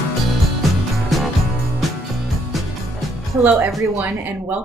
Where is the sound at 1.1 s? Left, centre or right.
Centre.